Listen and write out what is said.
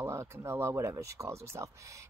Camilla, whatever she calls herself.